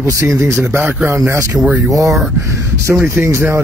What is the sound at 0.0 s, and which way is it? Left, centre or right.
Speech, right.